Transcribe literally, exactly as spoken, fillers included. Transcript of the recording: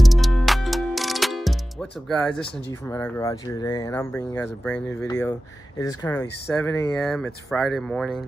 What's up guys, this is Najee from N R Garage here today, and I'm bringing you guys a brand new video. It is currently seven A M It's Friday morning.